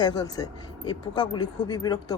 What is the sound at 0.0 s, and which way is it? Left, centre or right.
A man's voice, centre.